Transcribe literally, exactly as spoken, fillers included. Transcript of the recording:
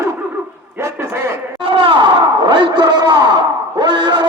எட்டு second. Right.